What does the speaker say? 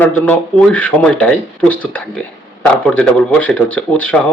জন্য ওই সময়টাই প্রস্তুত থাকবে। তারপর যেটা বলবো সেটা হচ্ছে উৎসাহ।